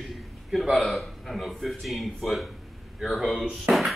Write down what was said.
Get about a, I don't know, 15-foot air hose.